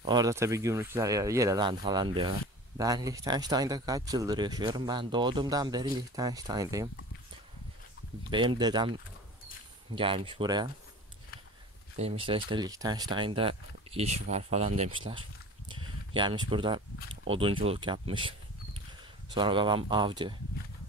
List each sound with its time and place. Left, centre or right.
0.0 s speech: centre
8.3 s speech: centre
9.9 s speech: centre
12.0 s speech: centre
19.3 s speech: centre